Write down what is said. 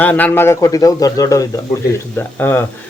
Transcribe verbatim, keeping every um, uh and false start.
ನನ್ನ ಮಗ ಕೊಟ್ಟಿದ್ದವು ದೊಡ್ಡ ದೊಡ್ಡವಿದ್ದವು ಬುಟ್ಟಿ ಇಷ್ಟುದ್ದ. ಹಾಂ.